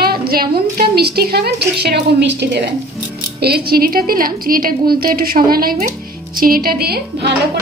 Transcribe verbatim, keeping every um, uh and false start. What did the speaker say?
যেমনটা মিষ্টি খাবেন ঠিক সেরকম মিষ্টি দেবেন। এই যে চিনিটা দিলাম, চিনিটা গুলতে একটু সময় লাগবে। চিনিটা দিয়ে ভালো করে।